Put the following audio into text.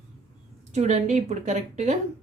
చూడండి, ఇప్పుడు కరెక్ట్గా.